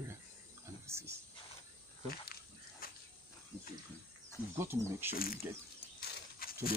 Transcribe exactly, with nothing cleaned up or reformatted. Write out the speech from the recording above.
And overseas. So, you've got to make sure you get to the